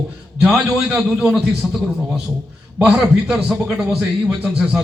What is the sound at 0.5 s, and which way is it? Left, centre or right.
A man's voice, centre.